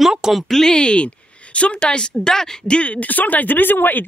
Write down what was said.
No complain. Sometimes the reason why it